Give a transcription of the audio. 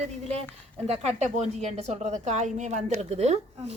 இதில் இந்த கட்டை போஞ்சி என்று சொல்கிறது காயுமே வந்திருக்குது.